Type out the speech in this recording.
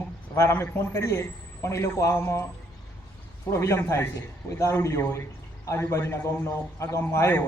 વાર અમે ફોન કરીએ પણ એ લોકો આવવામાં થોડો વિલંબ થાય છે. કોઈ દારૂડિયો હોય, આજુબાજુના ગામનો આ ગામમાં આવ્યો.